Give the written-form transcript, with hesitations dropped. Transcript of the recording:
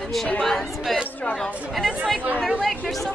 Than she was, but and it's like they're so.